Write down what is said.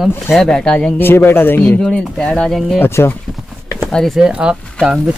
6 bat आ जाएंगे। 6 bat आ जाएंगे, 3 जोड़ी पैड आ जाएंगे। अच्छा। और इसे आप टांग भी।